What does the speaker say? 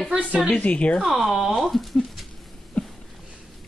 We're busy here. Aww.